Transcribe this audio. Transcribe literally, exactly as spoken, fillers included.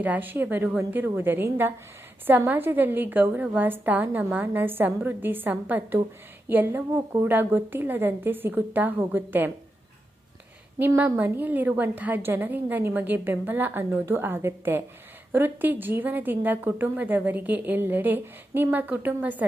ರಾಶಿಯವರು ಹೊಂದಿರುವುದರಿಂದ ಸಮಾಜದಲ್ಲಿ ಗೌರವ, ಸ್ಥಾನಮಾನ, ಸಮೃದ್ಧಿ, ಸಂಪತ್ತು ಎಲ್ಲವೂ ಕೂಡ ಗೊತ್ತಿಲ್ಲದಂತೆ ಸಿಗುತ್ತಾ ಹೋಗುತ್ತೆ. ನಿಮ್ಮ ಮನೆಯಲ್ಲಿರುವಂತಹ ಜನರಿಂದ ನಿಮಗೆ ಬೆಂಬಲ ಅನ್ನೋದು ಆಗತ್ತೆ. ವೃತ್ತಿ ಜೀವನದಿಂದ ಕುಟುಂಬದವರಿಗೆ ಎಲ್ಲೆಡೆ ನಿಮ್ಮ ಕುಟುಂಬ.